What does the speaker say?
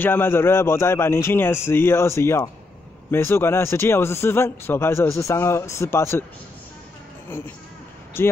下面走瑞博在107年11月21号，美术馆的17点54分所拍摄的是3248次。经。